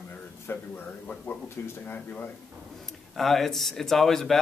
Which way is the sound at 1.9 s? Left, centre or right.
Left.